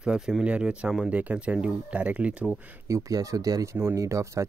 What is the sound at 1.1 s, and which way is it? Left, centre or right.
Speech, right.